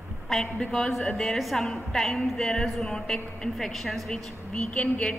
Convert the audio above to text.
And because there is sometimes there are zoonotic infections which we can get.